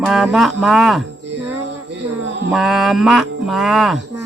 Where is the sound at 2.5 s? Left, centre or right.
Centre.